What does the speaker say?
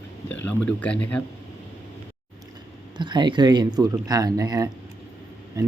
เดี๋ยวเรามาดูกันนะครับ ถ้าใครเคยเห็นสูตรผ่านๆนะฮะ